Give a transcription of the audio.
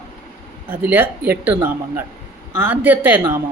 അതിൽ 8 നാമങ്ങൾ. ആദ്യത്തെ നാമം.